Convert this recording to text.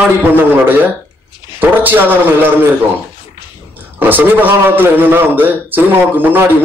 பண்ணவங்களுடைய தொடர்ச்சியாக தான் நம்ம எல்லாருமே இருக்கோம். ஆனால் சமீப காலத்தில் என்னன்னா வந்து சினிமாவுக்கு முன்னாடி.